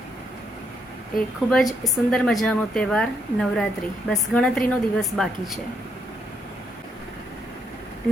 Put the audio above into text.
એ ખૂબ જ સુંદર મજાનો તહેવાર નવરાત્રિ, બસ ગણતરીનો દિવસ બાકી છે.